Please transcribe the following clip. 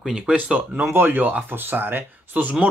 Quindi questo non voglio affossare, sto